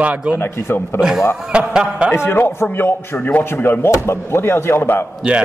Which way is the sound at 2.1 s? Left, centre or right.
Left.